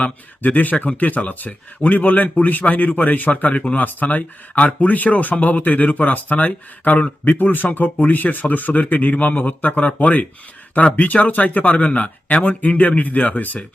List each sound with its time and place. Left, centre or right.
0.0 s speech: left